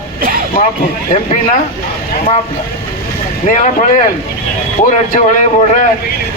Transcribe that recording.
மாப்பு, எம்பினா மாப்பிள்ள. நீ எல்லாம் பழைய ஊர் அடிச்சு வளைய போடுற.